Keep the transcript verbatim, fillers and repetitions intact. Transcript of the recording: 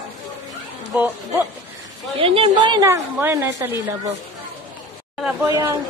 Bo, bo. Yun yun, boy na. Boy na, talila, bo. Tara, boy ang.